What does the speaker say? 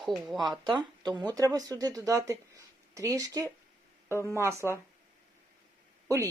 Сухувата, тому треба сюди додати трішки масла. Олії.